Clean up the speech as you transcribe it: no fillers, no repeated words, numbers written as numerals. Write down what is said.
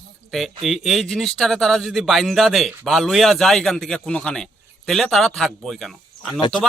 তে এই জিনিসটারে তারা যদি বাইন্দা দেয় বা লইয়া যায় এখান থেকে কোনোখানে, তাহলে তারা থাকবো এখানে, আর নতবা।